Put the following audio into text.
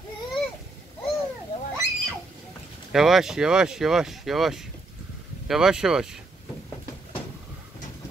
Yavaş yavaş yavaş yavaş. Yavaş yavaş.